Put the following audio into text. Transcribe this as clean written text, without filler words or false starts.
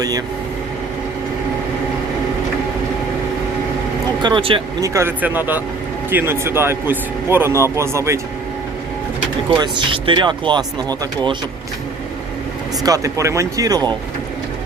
Ну, короче, мені кажеться, треба кинути сюди якусь борону або забити якогось штиря класного такого, щоб скати поремонтував.